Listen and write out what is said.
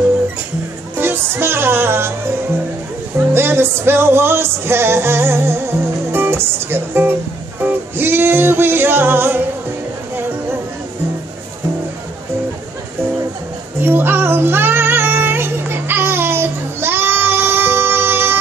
You smile, then the spell was cast. Together. Here we are. You are mine at last.